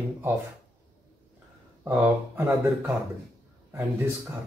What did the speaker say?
Of another carbon and this carbon.